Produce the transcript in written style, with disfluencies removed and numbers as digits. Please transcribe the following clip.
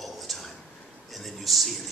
All the time. And then you see it.